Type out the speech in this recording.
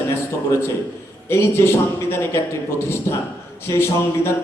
ন্যস্ত করেছে। এই যে সাংবিধানিক একটি প্রতিষ্ঠান, সেই সংবিধান।